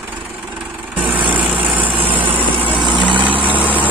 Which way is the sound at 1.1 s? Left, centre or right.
Right.